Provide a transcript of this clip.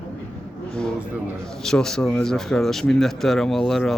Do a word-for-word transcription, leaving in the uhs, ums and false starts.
Qulluğunuzdayım. Çox sağ olun Nəcəf qardaş, minnətdaram. Allah razı.